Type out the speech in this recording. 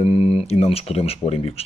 E não nos podemos pôr em bicos.